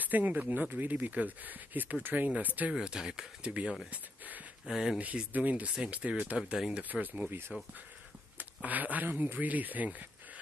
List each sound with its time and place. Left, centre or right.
0.0 s speech: right
2.8 s speech: centre
4.6 s speech: centre
4.9 s speech: right
8.6 s speech: right